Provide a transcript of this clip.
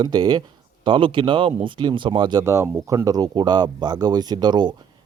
ತಾಲೂಕಿನ ಮುಸ್ಲಿಂ ಸಮಾಜದ ಮುಖಂಡರು ಕೂಡ ಭಾಗವಹಿಸಿದ್ದರು.